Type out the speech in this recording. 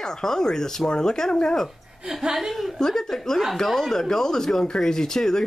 They are hungry this morning. Look at them go. I didn't. Look at Golda. Golda's going crazy too. Look.